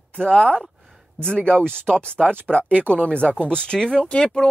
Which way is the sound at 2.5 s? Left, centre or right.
Centre.